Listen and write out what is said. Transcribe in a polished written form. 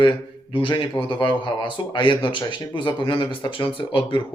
Dłużej nie powodowały hałasu, a jednocześnie był zapewniony wystarczający odbiór.